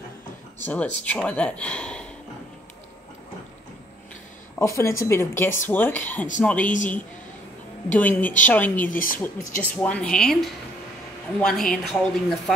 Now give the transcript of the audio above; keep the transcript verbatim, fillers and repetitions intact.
So let's try that. Often it's a bit of guesswork, and it's not easy doing it, showing you this with just one hand and one hand holding the phone.